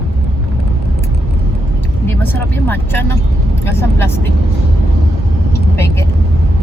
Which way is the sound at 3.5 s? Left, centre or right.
Centre.